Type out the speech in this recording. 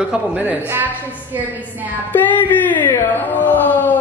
A couple minutes. You actually scared me, Snap. Baby! Oh.